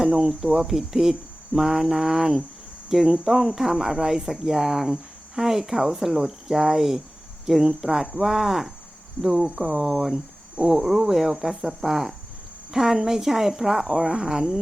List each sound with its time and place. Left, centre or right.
0.1 s speech: right
0.6 s speech: centre
9.3 s speech: right